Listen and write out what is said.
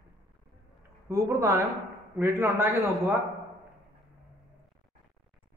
Super സാധനം, വീട്ടിലുണ്ടാക്കി നോക്കുക.